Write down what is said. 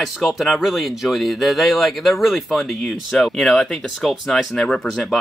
Sculpt, and I really enjoy these. They're really fun to use. So, you know, I think the sculpt's nice, and they represent